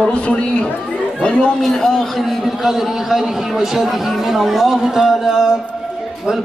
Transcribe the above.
Rusulihi vel yevmil ahiri bil kaderi hayrihi ve şerrihi min Allahu Teala.